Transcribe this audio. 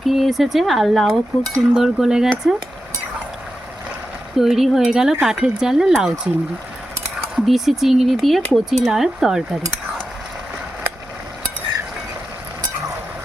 এসেছে আর লাউ খুব সুন্দর গলে গেছে। তৈরি হয়ে গেল কাঠের জালে লাউ চিংড়ি, দেশি চিংড়ি দিয়ে কচি লাউয়ের তরকারি।